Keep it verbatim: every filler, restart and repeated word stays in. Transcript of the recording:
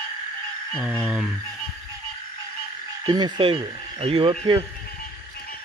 Um, do me a favor. Are you up here?